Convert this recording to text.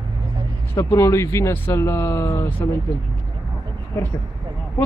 Stăpânul lui vine să-l întâmpine. Perfect.